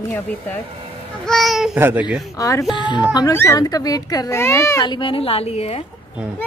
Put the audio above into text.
अभी तक। देखिए। और हम लोग चांद का वेट कर रहे हैं। थाली मैंने ला ली है।